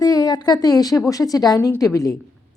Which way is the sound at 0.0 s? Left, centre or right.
Centre.